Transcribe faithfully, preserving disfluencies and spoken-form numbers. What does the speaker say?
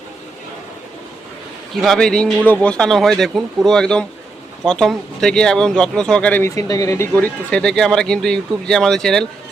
কীভাবে রিংগুলো বসানো হয় দেখুন, পুরো একদম প্রথম থেকে এবং যত্ন সহকারে মেশিনটাকে রেডি করি। তো সেটাকে আমরা কিন্তু ইউটিউব যে আমাদের চ্যানেল।